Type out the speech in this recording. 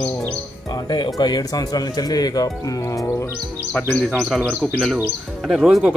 అంటే ఒక 7 సంవత్సరాల నుంచి వెళ్ళి 18 సంవత్సరాల వరకు పిల్లలు అంటే రోజుకు ఒక